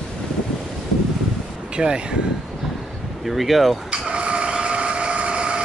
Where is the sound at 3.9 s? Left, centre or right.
Right.